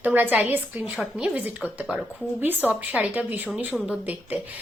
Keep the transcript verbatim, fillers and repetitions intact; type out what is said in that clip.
তোমরা চাইলে স্ক্রিনশট নিয়ে ভিজিট করতে পারো। খুবই সফট শাড়িটা, ভীষণই সুন্দর দেখতে।